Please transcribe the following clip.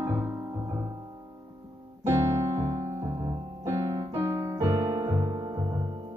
(no speech)